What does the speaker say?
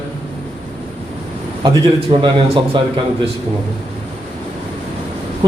അധികരിച്ചുകൊണ്ടാണ് ഞാൻ സംസാരിക്കാൻ ഉദ്ദേശിക്കുന്നത്.